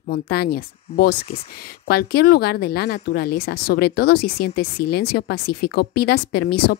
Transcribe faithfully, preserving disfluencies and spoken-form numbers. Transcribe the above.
Montañas, bosques, cualquier lugar de la naturaleza, sobre todo si sientes silencio pacífico, pidas permiso.